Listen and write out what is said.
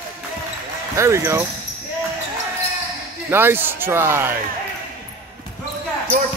There we go. Nice try.